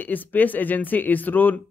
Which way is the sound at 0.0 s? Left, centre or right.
Left.